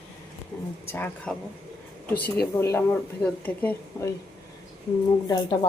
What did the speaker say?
চা খাবো। টুসিকে বললাম ওর ভেতর থেকে ওই মুগ ডালটা।